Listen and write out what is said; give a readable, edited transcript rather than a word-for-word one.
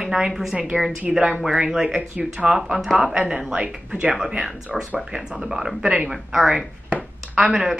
9% guarantee that I'm wearing like a cute top on top and then like pajama pants or sweatpants on the bottom. But anyway, all right. I'm gonna